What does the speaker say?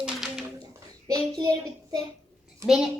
Benimkileri bitti. Benim.